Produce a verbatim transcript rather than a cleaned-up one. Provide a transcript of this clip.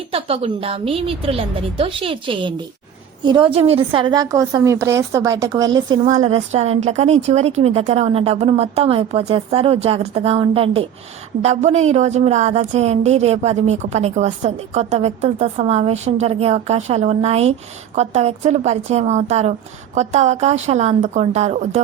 తప్పకుండా మీ మిత్రులందరితో షేర్ చేయండి. ఈరోజు మీరు సరదా కోసం మీ ప్రేయస్తో బయటకు వెళ్ళి సినిమాలు, రెస్టారెంట్ల కానీ చివరికి మీ దగ్గర ఉన్న డబ్బును మొత్తం అయిపోచేస్తారు. జాగ్రత్తగా ఉండండి. డబ్బును ఈరోజు మీరు ఆదా చేయండి. రేపు అది మీకు పనికి వస్తుంది. కొత్త వ్యక్తులతో సమావేశం జరిగే అవకాశాలు ఉన్నాయి. కొత్త వ్యక్తులు పరిచయం అవుతారు. కొత్త అవకాశాలు అందుకుంటారు. ఉద్యోగ.